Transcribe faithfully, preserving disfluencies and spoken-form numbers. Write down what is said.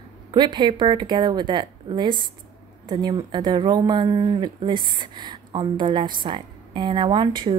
grid paper together with that list, the new, uh, the Roman list on the left side. And I want to